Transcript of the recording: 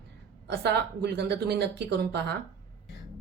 असा गुलकंद तुम्ही नक्की करून पहा.